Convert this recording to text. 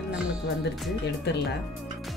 நம்மளுக்கு வந்துருச்சு, எடுத்துடலாம்.